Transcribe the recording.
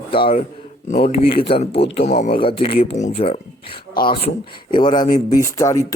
তার নোটিফিকেশান প্রথম আমার কাছে গিয়ে পৌঁছায়। আসুন এবার আমি বিস্তারিত।